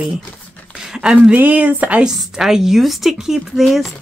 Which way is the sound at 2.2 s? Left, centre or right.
Centre.